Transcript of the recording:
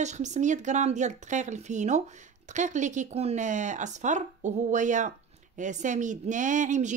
500 غرام ديال الدقيق الفينو، الدقيق اللي كيكون أصفر وهو يا سميد ناعم.